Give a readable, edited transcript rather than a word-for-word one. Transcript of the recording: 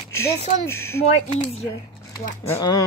This one's more easier. What?